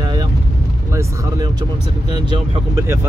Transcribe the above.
هنايا، الله يسخر لهم تما مساكن كان جاهم حكم بالافراغ.